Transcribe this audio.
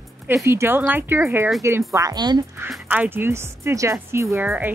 If you don't like your hair getting flattened, I do suggest you wear a